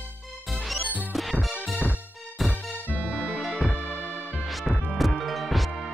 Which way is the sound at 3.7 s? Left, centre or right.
Left.